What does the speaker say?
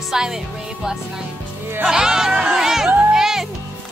Silent rave last night. Yeah. And.